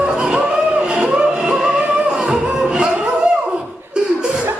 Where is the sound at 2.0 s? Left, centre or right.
Centre.